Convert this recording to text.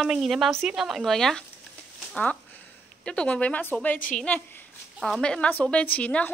50.000 đến bao ship nhá mọi người nhá. Đó. Tiếp tục với mã số B9 này. Mã số B9 nhá.